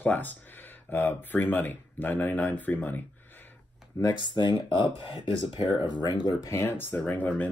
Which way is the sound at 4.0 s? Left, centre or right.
Left.